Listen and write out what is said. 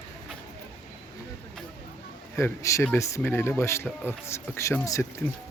Her işe besmele ile başla. Akşamseddin.